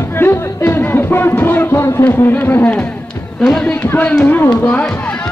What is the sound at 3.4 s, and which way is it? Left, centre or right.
Speech, centre.